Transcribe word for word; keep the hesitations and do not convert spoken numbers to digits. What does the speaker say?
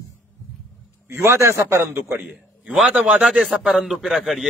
یوا د ایسا پرندو کڑیے، یوا د وعدہ دے ایسا پرندو پیرا کڑیے۔